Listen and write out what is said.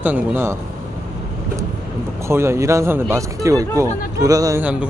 다는구나. 거의 다 일하는 사람들 마스크 끼고 있고 돌아다니는 사람도.